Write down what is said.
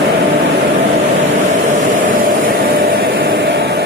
(no speech)